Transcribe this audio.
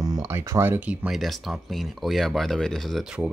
I try to keep my desktop clean. Oh yeah, by the way, this is a throwback.